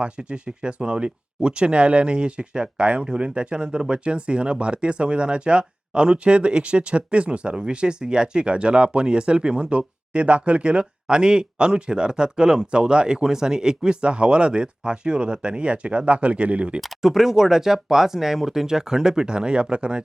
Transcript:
फाशीची शिक्षा सुनावली. उच्च न्यायालयाने ही शिक्षा कायम ठेवली आणि त्याच्यानंतर बच्चन सिंहनं भारतीय संविधानाच्या अनुच्छेद 136 नुसार विशेष याचिका, ज्याला आपण SLP म्हणतो, ते दाखल केलं आणि अनुच्छेद अर्थात कलम 14, 19 आणि 21चा हवाला देत फाशी विरोधात त्यांनी याचिका दाखल केलेली होती. सुप्रीम कोर्टाच्या 5 न्यायमूर्तींच्या खंडपीठानं या प्रकरणाची